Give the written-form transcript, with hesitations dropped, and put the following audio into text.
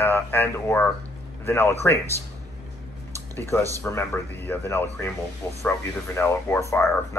and or vanilla creams. Because remember, the vanilla cream will throw either vanilla or fire.